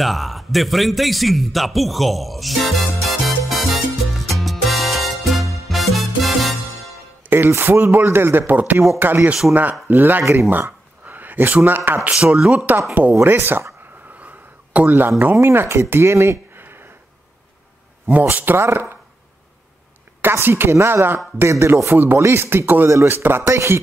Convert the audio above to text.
De frente y sin tapujos. El fútbol del Deportivo Cali es una lágrima, es una absoluta pobreza. Con la nómina que tiene, mostrar casi que nada desde lo futbolístico, desde lo estratégico.